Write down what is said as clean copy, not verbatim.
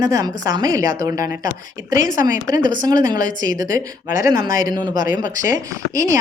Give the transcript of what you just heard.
നമുക്ക് സമയമില്ലാത്തതുകൊണ്ടാണ് കേട്ടോ. ഇത്രയും സമയം, ഇത്രയും ദിവസങ്ങൾ നിങ്ങൾ ചെയ്തത് വളരെ നന്നായിരുന്നു എന്ന് പറയും. പക്ഷേ ഇനി